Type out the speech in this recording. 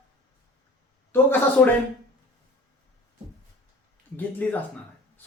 तो कसा सोडेल? घेतलीच असणार आहे.